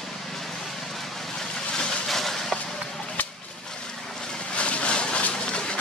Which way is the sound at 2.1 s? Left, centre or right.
Centre.